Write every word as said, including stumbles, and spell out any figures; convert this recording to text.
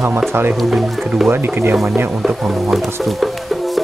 Muhammad Salehuddin kedua di kediamannya untuk memohon restu.